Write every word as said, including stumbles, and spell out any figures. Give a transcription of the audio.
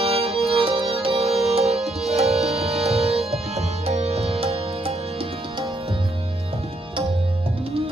(no speech)